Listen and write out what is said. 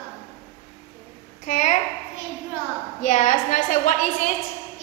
Care? Kangaroo. Yes. Now say, what is it?